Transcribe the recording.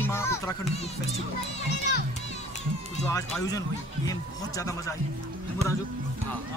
Uttarakhand food festival जो आज आयोजन हुई, ये बहुत ज़्यादा मज़ा आई। राजू। हाँ।